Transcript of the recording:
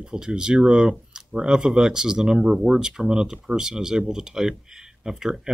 Equal to 0, where f of x is the number of words per minute the person is able to type after